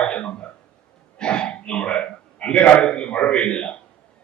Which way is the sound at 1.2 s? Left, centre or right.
Centre.